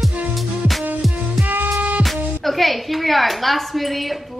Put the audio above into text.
Okay, here we are, last smoothie,